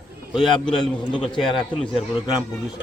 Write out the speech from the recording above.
ওই আব্দুল আলিম খন্দকার চেয়ার হাতে লইছে, এরপরে গ্রাম পুলিশ।